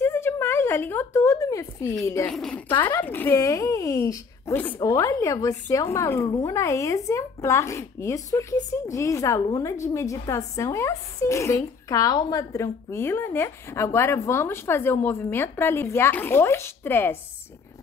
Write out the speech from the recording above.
De mais, alinhou tudo, minha filha. Parabéns! Olha, você é uma aluna exemplar. Isso que se diz, aluna de meditação é assim, bem calma, tranquila, né? Agora vamos fazer o movimento para aliviar o estresse.